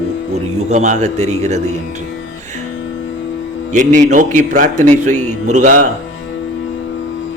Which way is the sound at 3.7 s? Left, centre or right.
Right.